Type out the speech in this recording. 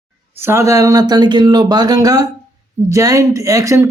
సాధారణ తనిఖీల్లో భాగంగా జాయింట్ యాక్షన్.